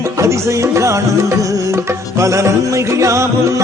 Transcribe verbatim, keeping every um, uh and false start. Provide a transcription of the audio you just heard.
அதிசயம் காணுங்க, பல நன்மைகள் யாவும்.